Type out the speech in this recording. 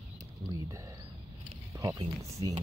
Lid popping thing.